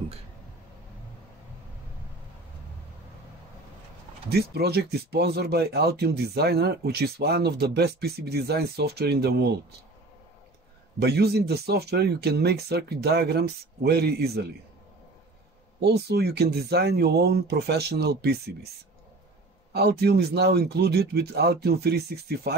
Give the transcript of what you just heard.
This project is sponsored by Altium Designer, which is one of the best PCB design software in the world. By using the software, you can make circuit diagrams very easily. Also, you can design your own professional PCBs. Altium is now included with Altium 365.